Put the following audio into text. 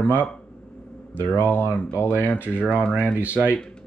Them up. They're all on, all the answers are on Randy's site.